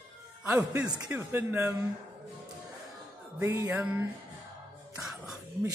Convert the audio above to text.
I was given the.